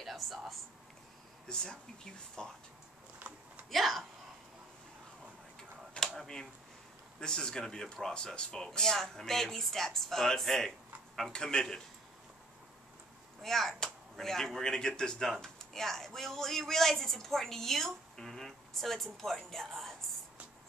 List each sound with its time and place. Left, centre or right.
0.0 s speech: centre
1.5 s speech: centre
3.3 s a sound: centre
3.7 s speech: centre
6.0 s a sound: left
7.2 s speech: centre
13.4 s speech: centre